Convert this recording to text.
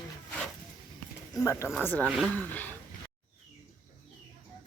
বাটা মাছ রান্না হবে।